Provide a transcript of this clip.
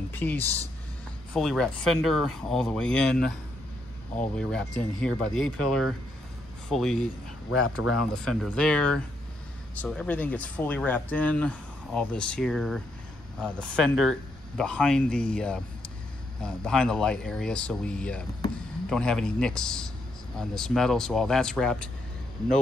Piece, fully wrapped fender all the way in, all the way wrapped in here by the A-pillar, fully wrapped around the fender there. So everything gets fully wrapped in. All this here, the fender behind the light area, so we don't have any nicks on this metal. So all that's wrapped. No.